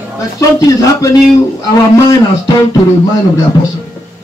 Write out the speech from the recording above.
But something is happening, our mind has turned to the mind of the apostle.